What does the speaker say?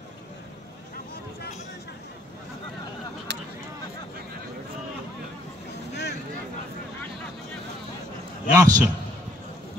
Yaxshi.